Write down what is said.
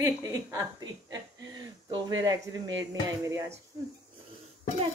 नहीं आती है। तो फिर एक्चुअली मेड नहीं आई मेरी आज।